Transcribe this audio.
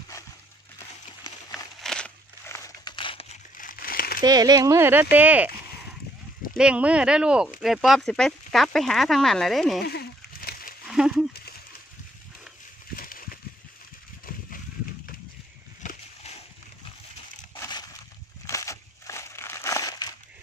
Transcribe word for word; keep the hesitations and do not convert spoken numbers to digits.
เต้เล่งมือเด้อเต้ เล่งมือเด้อลูกเอ้ยป๊อบสิไปกลับไปหาทางนั้นแหละเด้นี่